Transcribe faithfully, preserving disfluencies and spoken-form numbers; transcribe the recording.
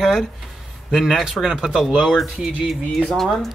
Head. Then next we're gonna put the lower T G Vs on.